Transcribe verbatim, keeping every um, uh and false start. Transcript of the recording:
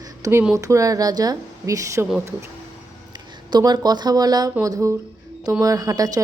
তুমি মথুরার রাজা বিশ্ব মথুর। তোমার কথা বলা মধুর, তোমার হাঁটা চলা।